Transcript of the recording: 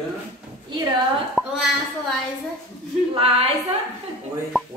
Irã. Olá, sou Liza. Liza. Oi.